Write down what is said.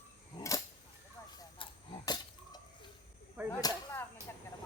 പഴുക്കട്ടെ.